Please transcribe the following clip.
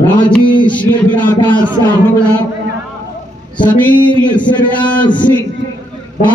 राजेश ये फिर आकाश का हमला, समीर ये सिरयान सिंह।